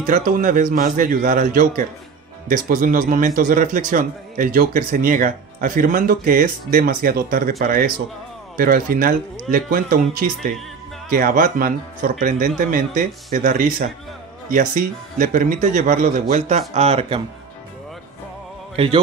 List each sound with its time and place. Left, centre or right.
0.0 s speech: right